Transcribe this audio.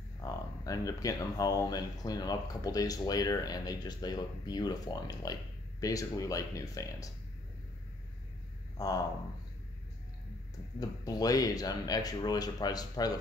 I ended up getting them home and cleaning them up a couple days later, and they look beautiful. I mean, like basically like new fans. The blades, I'm actually really surprised. It's probably the